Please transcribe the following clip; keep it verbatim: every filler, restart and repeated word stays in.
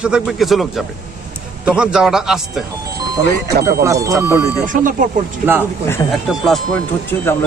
থাকবে, কিছু লোক যাবে, তখন যাওয়াটা আসতে হবে। তবে একটা প্লাস পয়েন্ট বলে দিই। সন্ধ্যার পর পর। না, একটা প্লাস পয়েন্ট হচ্ছে যে আমরা।